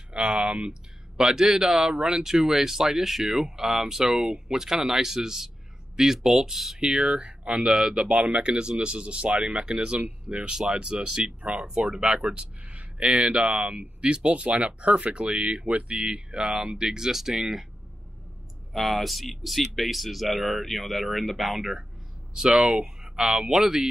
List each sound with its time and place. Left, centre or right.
0.1 s speech: centre
2.0 s speech: right
2.2 s speech: centre
6.9 s speech: centre; by 13.8 s right
14.0 s speech: right
15.3 s speech: right
15.6 s speech: right
16.0 s speech: centre
18.7 s speech: centre
22.3 s speech: centre